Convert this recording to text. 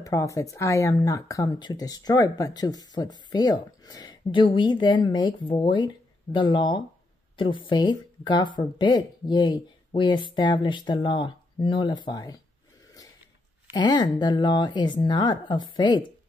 Prophets. I am not come to destroy, but to fulfill. Do we then make void the law through faith? God forbid. Yea, we establish the law, nullify. And the law is not of faith.